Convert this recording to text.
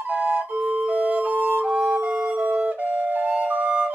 (no speech)